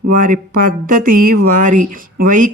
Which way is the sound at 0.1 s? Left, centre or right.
Right.